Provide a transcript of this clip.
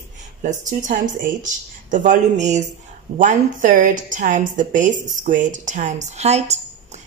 plus 2 times h. The volume is 1/3 times the base squared times height.